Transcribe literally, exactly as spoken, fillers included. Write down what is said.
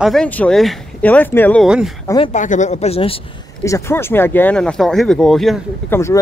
Eventually, he left me alone. I went back about my business. He's approached me again, and I thought, here we go, here comes.